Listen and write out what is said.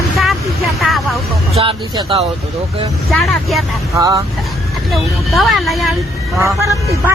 4 દિવસે તાવ આવતો હતો. 4 દિવસે તાવ આવતો હતો, ઓકે. ઝાડા થયા હતા. એટલે હું દવા લઈ આવી. પરમદી.